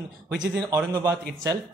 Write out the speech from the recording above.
which is in Aurangabad itself.